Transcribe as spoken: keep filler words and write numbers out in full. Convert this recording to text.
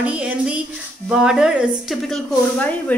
And the border is typical Korvai.